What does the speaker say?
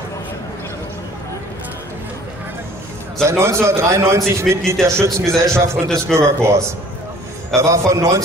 Seit 1993 Mitglied der Schützengesellschaft und des Bürgerkorps. Er war von